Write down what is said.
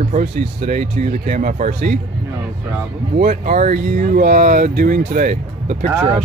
Proceeds today to the KMFRC. No problem. What are you doing today? The picture, I